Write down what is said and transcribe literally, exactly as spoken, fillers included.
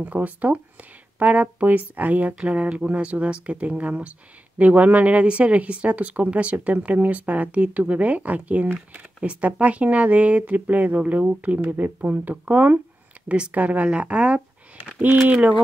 Costo para pues ahí aclarar algunas dudas que tengamos. De igual manera dice: registra tus compras y obtén premios para ti y tu bebé aquí en esta página de doble u doble u doble u punto clean bebé punto com. Descarga la app y luego.